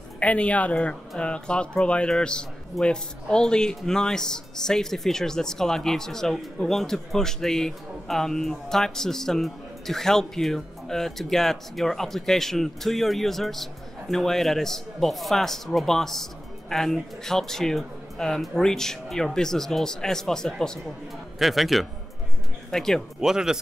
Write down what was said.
any other cloud providers with all the nice safety features that Scala gives you. So we want to push the type system to help you to get your application to your users in a way that is both fast, robust, and helps you reach your business goals as fast as possible. Okay, thank you. Thank you. What are the